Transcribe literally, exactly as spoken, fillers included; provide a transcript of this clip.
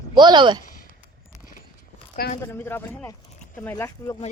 બોલ હવે. કઈ વાંધો નહીં મિત્રો, આપણે છે ને તમે લાસ્ટ બ્લોગમાં.